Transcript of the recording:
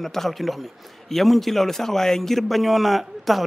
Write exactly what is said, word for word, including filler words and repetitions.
A taxaw ci ndox mi. Yemuñ ci loolu sax, waaye ngir bañoon a taxaw.